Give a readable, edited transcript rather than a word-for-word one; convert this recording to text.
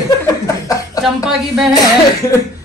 चंपा की बहन है।